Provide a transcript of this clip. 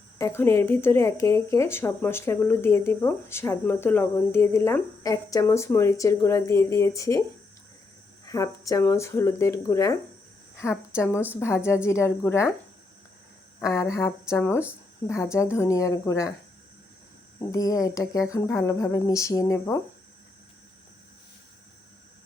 এখন এর ভিতরে একে একে সব মশলাগুলো দিয়ে দিব। স্বাদ মতো লবণ দিয়ে দিলাম, 1 চামচ মরিচের গুঁড়া দিয়ে দিয়েছি, হাফ চামচ হলুদের গুঁড়া, হাফ চামচ ভাজা জিরার গুঁড়া আর হাফ চামচ ভাজা ধনিয়ার গুঁড়া দিয়ে এটাকে এখন ভালোভাবে মিশিয়ে নেব।